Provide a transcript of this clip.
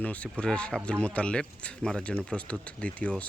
নসিপুরের আব্দুল মোতাল্লেব মারার জন্য প্রস্তুত দ্বিতীয়।